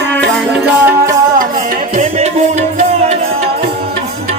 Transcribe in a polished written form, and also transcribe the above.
ગંગારામે પ્રેમે ગુણ ગાયા.